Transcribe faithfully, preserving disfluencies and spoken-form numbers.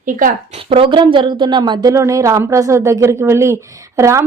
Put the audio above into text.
ఇక ప్రోగ్రాం జరుగుతున్న మధ్యలోనే రాంప్రసాద్ దగ్గరికి వెళ్ళి రామ్.